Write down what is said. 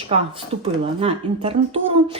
Вступила на інтернатуру.